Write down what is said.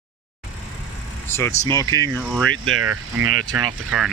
So it's smoking right there. I'm gonna turn off the car now.